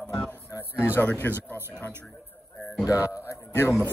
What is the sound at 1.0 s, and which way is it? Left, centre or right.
Speech, left.